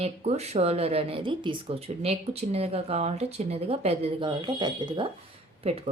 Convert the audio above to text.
Neck shoulder అనేది తీసుకోవచ్చు. Neck చిన్నదిగా కావాలంటే చిన్నదిగా, పెద్దది కావాలంటే పెద్దదిగా పెట్టుకోవచ్చు.